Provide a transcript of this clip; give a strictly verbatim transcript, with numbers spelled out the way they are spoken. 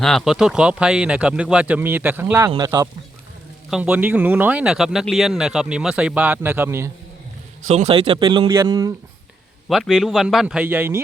อ่าขอโทษขออภัยนะครับ นึกว่าจะมีแต่ข้างล่างนะครับ ข้างบนนี้หนูน้อยนะครับ นักเรียนนะครับ นี่มาใส่บาตรนะครับนี่ สงสัยจะเป็นโรงเรียน วัดเวฬุวันบ้านไผ่ใหญ่นี้